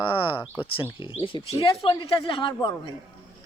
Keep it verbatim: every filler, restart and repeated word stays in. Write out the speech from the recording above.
করছেন কি? সিরাজ পণ্ডিত আছিল আমার বড় ভাই।